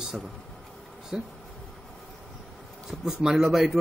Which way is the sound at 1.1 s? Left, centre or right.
Centre.